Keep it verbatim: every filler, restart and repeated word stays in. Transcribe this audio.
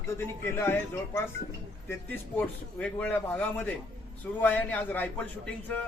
पद्धतीने केलं आहे. जवळपास तेहतीस स्पोर्ट्स वेगवेगळ्या भागामध्ये सुरू आहे आणि आज रायफल शूटिंगचं.